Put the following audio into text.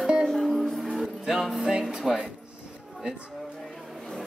Don't think twice, it's alright.